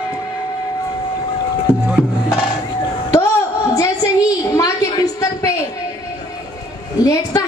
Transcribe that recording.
तो जैसे ही माँ के बिस्तर पे लेटता।